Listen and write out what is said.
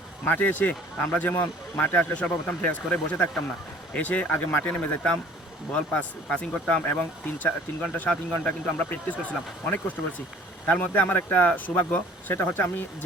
মাঠে এসে আমরা যেমন মাঠে আসলে সর্বপ্রথম ড্রেস করে বসে থাকতাম না, এসে আগে মাঠে নেমে যেতাম, বল পাসিং করতাম এবং 3 ঘন্টা 3.5 ঘন্টা কিন্তু আমরা প্র্যাকটিস করছিলাম, অনেক কষ্ট করছি। তার মধ্যে আমার একটা সৌভাগ্য, সেটা হচ্ছে আমি।